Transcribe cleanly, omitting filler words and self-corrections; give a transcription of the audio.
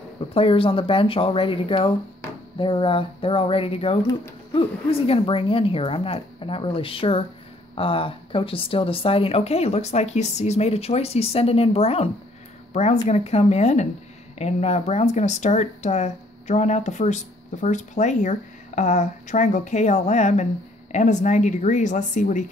The players on the bench all ready to go. They're all ready to go. Who's he going to bring in here? I'm not really sure. Coach is still deciding. Okay, looks like he's made a choice. He's sending in Brown. Brown's going to come in, and Brown's going to start drawing out the first play here. Triangle KLM, and M is 90 degrees. Let's see what he